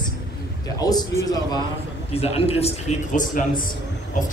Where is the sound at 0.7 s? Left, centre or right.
Centre.